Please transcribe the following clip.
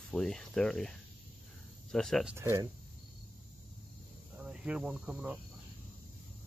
Roughly 30. So I say that's 10. And I hear one coming up.